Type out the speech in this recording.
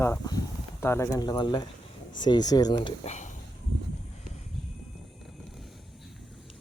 തല കണ്ടില്ല, നല്ല സൈസ് വരുന്നുണ്ട്.